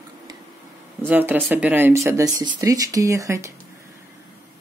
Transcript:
Завтра собираемся до сестрички ехать.